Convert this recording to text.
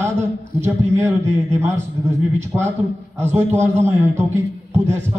No dia 1º de março de 2024, às 8 horas da manhã. Então, quem pudesse